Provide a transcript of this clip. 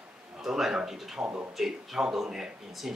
သုံးနိုင်တော့ဒီ1003ကျိတ်1003နဲ့ပြီးရင်စင်။